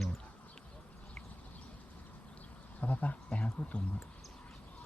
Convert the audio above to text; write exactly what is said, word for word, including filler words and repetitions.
ไปไปไปไปหาคู่ตุ่มครับ